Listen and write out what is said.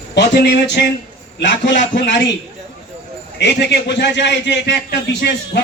পথে নেমেছেন লাখো লাখো নারী। এই থেকে বোঝা যায় যে এটা একটা বিশেষ।